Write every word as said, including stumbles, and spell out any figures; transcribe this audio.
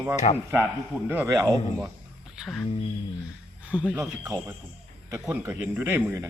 ว่า ครับ พุ่นศาสตร์อยู่พุ่นเด้อไปเอาผมว่า ค่ะ อืม เราสิเข้าไปพุ่นแต่คนก็เห็นอยู่ได้มือนะ